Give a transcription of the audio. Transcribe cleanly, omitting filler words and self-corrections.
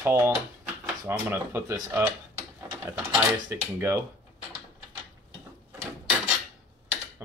Tall, so I'm gonna put this up at the highest it can go.